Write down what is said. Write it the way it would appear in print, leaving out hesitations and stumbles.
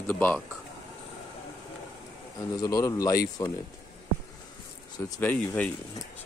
The bark, and there's a lot of life on it. So it's very, very.